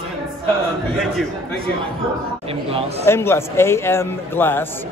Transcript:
Thank you. Thank you. M Glass. M Glass. AM Glass.